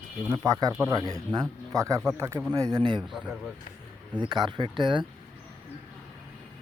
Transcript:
এখানে পাকার পর রাখে না, পাকার পর থাকে মানে এই জন্য যদি কার্পেটটা।